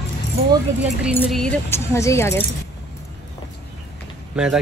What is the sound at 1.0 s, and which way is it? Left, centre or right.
A woman's voice, centre.